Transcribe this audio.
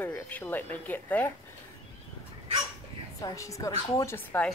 If she'll let me get there. So she's got a gorgeous face.